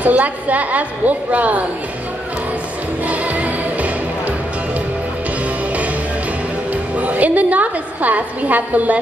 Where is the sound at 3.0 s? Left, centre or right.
Right.